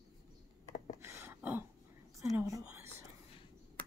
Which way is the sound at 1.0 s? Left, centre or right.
Centre.